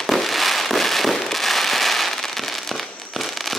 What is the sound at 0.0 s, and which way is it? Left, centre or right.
Fireworks, centre.